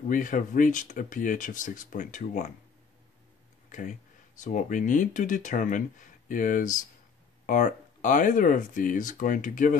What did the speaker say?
We have reached a pH of 6.21. Okay, so what we need to determine is, are either of these going to give